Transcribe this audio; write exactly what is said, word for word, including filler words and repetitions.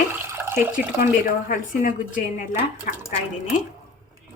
ಹೆಚ್ಚಿಟ್ಕೊಂಡಿರೋ ಹಲಸಿನ ಗುಜ್ಜೆಯನ್ನೆಲ್ಲ ಹಾಕ್ತಾ ಇದ್ದೀನಿ.